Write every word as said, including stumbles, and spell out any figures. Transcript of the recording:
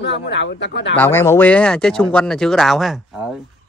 Đào, ta có đào. Đào ngang mộ bia ha, chứ xung quanh là chưa có đào ha. Ừ.